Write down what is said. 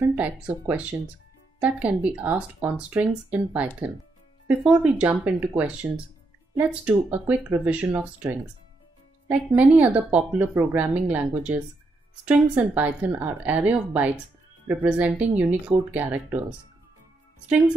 Different types of questions that can be asked on strings in Python. Before we jump into questions, let's do a quick revision of strings. Like many other popular programming languages, strings in Python are array of bytes representing Unicode characters. Strings